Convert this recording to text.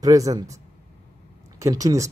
Present continuous.